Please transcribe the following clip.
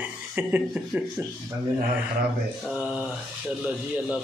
بندے نے حال خراب ہے۔ ہاں، چلو جی، اللہ۔